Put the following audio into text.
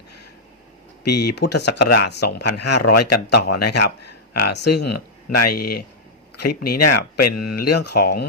ปีพุทธศักราช 2500 กันต่อนะครับ ซึ่งใน คลิปนี้เนี่ยเป็นเรื่องของ